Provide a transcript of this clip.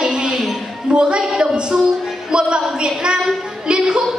Hè, múa gậy đồng xu, một vòng Việt Nam, liên khúc.